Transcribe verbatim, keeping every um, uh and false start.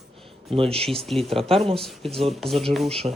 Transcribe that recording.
нуль цілих шість десятих літра термос від Zojirushi.